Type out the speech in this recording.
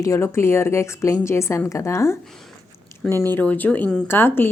వీడియోలో క్లియర్గా ఎక్స్ప్లెయిన్ చేశాను కదా. నేను ఈరోజు ఇంకా.